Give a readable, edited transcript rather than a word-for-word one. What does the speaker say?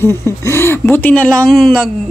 Buti na lang.